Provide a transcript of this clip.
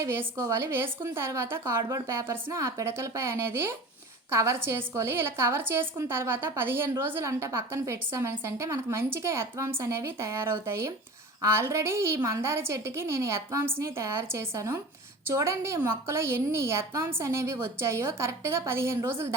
వేసుకోవాలి. వేసుకున్న తర్వాత కార్డ్బోర్డ్ పేపర్స్ని ఆ పిడకలపై అనేది కవర్ చేసుకోవాలి. ఇలా కవర్ చేసుకున్న తర్వాత 15 రోజులు అంటే పక్కన పెట్టామనేసి అంటే మనకు మంచిగా ఎర్త్వార్మ్స్ అనేవి తయారవుతాయి. ఆల్రెడీ ఈ మందార చెట్టుకి నేను ఎర్త్వార్మ్స్ని తయారు చేశాను. చూడండి, ఈ మొక్కలో ఎన్ని ఎర్త్వార్మ్స్ అనేవి వచ్చాయో. కరెక్ట్గా 15 రోజులు.